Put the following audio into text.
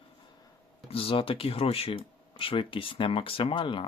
За такі гроші швидкість не максимальна.